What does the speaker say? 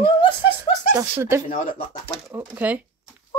What's this? What's this? That's the Actually, no, I don't like that one. Okay.